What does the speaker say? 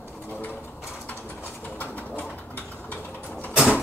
Bunları.